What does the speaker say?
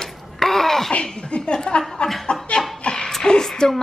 It's too